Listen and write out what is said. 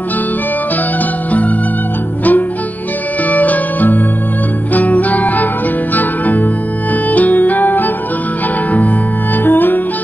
(no speech)